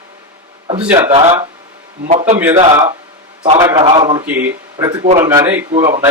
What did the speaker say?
అందుచేత మొత్తం మీద చాలా గ్రహాలు మనకి ప్రతికూలంగానే ఎక్కువగా ఉన్నాయి.